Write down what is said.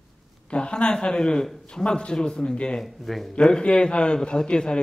그냥 하나의 사례를 정말 구체적으로 쓰는 게 10개의 사례, 뭐 5개의 사례.